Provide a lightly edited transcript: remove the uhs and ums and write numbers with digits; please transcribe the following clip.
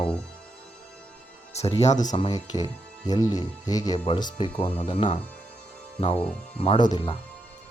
ಸರಿಯಾದ ಸಮಯಕ್ಕೆ ಎಲ್ಲಿ ಹೇಗೆ ಬಳಸಬೇಕು ಅನ್ನೋದನ್ನು ನಾವು ಮಾಡೋದಿಲ್ಲ.